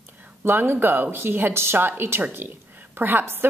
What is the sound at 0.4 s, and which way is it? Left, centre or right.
A woman's voice, right.